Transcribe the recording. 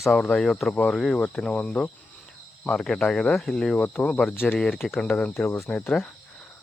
1050 ರೂಪಾಯಿವರೆಗೆ ಇವತ್ತಿನ ಒಂದು ಮಾರ್ಕೆಟ್ ಆಗಿದೆ. ಇಲ್ಲಿ ಇವತ್ತು ಭರ್ಜರಿ ಏರಿಕೆ ಕಂಡದ ಅಂತ ಹೇಳ್ಬೋದು ಸ್ನೇಹಿತರೆ.